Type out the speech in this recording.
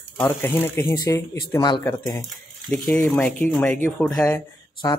और कहीं न कहीं से इस्तेमाल करते हैं। देखिए ये मैगी फूड है, साथ।